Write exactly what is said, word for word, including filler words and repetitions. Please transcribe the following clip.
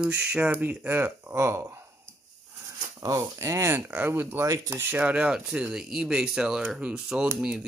Shabby at all. Oh, and I would like to shout out to the eBay seller who sold me